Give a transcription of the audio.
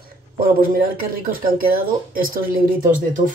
Bueno, pues mirad qué ricos que han quedado estos libritos de tofu.